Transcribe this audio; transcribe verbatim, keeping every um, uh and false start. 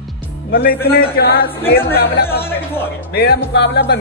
मतलब इतने चांस, ये मुकाबला बनता है, मेरा मुकाबला।